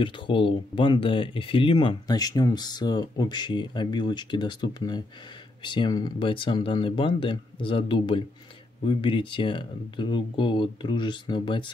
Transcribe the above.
Холлоу. Банда Эфилима. Начнем с общей обилочки, доступной всем бойцам данной банды за дубль. Выберите другого дружественного бойца.